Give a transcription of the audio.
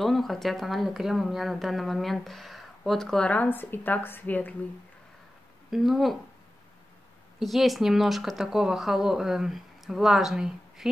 Зону, хотя тональный крем у меня на данный момент от Clarins и так светлый. Ну, есть немножко такого влажный.